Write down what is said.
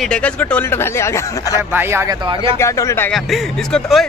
देखा इसको टॉयलेट पहले आ गया। अरे भाई आ गया तो आ गया। क्या टॉयलेट आ गया इसको तो, ओए।